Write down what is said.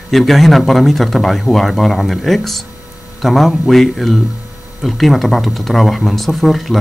يبقى هنا ال parameter تبعي هو عبارة عن ال X، تمام، والقيمة تبعته بتتراوح من 0.